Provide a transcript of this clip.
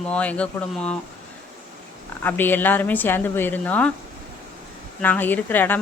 எங்கள் குடும்பம் அப்படி எல்லாருமே சேர்ந்து போயிருந்தோம். நாங்கள் இருக்கிற இடம்.